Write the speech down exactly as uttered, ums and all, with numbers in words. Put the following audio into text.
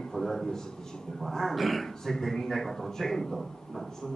Voleva dire settecentoquaranta, settemilaquattrocento, no, sono